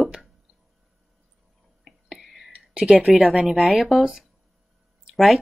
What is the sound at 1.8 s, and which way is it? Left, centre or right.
Whispering, centre.